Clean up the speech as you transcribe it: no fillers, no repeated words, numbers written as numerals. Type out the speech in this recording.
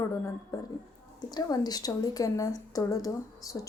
ನೋಡೋಣಂತ ಬರ್ರಿ. ಇದ್ರೆ ಒಂದಿಷ್ಟು ಚೌಳಿಕಾಯಿನ ತೊಳೆದು ಸ್ವಚ್ಛ.